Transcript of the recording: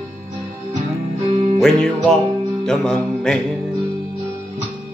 When you walked among men.